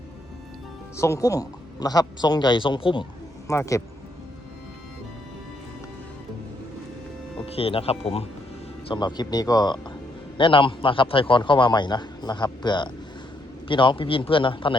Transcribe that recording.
ทรงพุ่มนะครับ ทรงใหญ่ทรงพุ่มน่าเก็บ โอเคนะครับผม สำหรับคลิปนี้ก็ แนะนำนะครับไทคอนเข้ามาใหม่นะครับเพื่อ พี่น้องพี่ๆเพื่อนนะท่านไหน